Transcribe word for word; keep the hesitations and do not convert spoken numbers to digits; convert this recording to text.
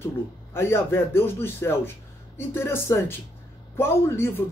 A Yahvé, Deus dos céus. Interessante. Qual o livro